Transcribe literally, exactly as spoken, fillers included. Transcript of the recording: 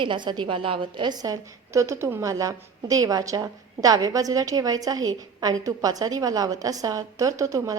तेलाचा दिवा लावत असाल तर तो तुम्हाला देवाच्या डाव्या बाजूला ठेवायचा आहे आणि तुपाचा दिवा लावत असाल तर तो तुम्हाला.